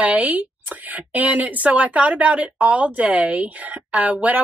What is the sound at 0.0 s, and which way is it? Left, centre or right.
A woman's voice, right.